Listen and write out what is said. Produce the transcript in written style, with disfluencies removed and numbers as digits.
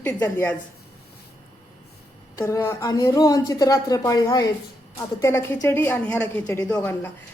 सुट्टीच झाली आज तर. आणि रोहनची तर रात्रपाळी आहेच. आता त्याला खिचडी आणि ह्याला खिचडी दोघांना.